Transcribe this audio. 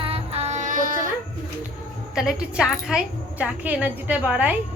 করছে না? তাহলে একটু চা খাই, চা খেয়ে এনার্জিটা বাড়াই।